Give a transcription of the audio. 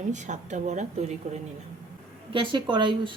আমি 7টা বড়া তৈরি করে নিলাম। গ্যাসে কড়াই বসিয়ে।